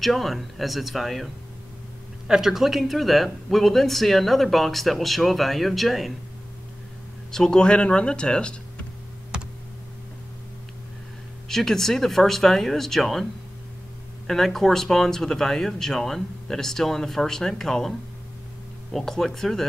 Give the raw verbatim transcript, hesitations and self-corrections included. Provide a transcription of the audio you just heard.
John as its value. After clicking through that, we will then see another box that will show a value of Jane. So we'll go ahead and run the test. As you can see, the first value is John, and that corresponds with the value of John that is still in the first name column. We'll click through this.